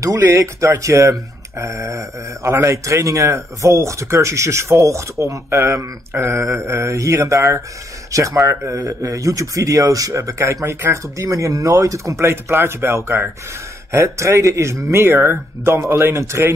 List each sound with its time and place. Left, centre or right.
0.2 s speech: right